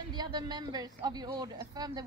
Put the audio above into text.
And the other members of your order affirm the